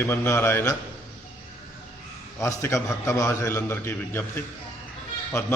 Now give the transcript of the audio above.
శ్రీమన్నారాయణ. ఆస్తిక భక్త మహాశయులందరికీ విజ్ఞప్తి. పద్మ.